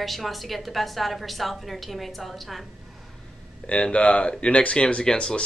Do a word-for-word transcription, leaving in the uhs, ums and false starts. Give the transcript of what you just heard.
She wants to get the best out of herself and her teammates all the time. And uh, your next game is against